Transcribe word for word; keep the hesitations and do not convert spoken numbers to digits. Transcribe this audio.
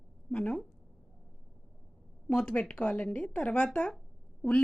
మనం మూత పెట్టుకోవాలండి. తర్వాత ఉల్లి.